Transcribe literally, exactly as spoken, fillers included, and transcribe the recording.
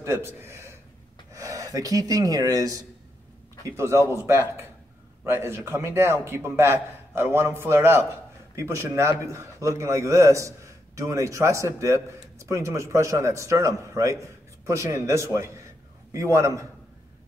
Dips. The key thing here is keep those elbows back, right? As you're coming down, keep them back. I don't want them flared out. People should not be looking like this, doing a tricep dip. It's putting too much pressure on that sternum, right? It's pushing in this way. We want them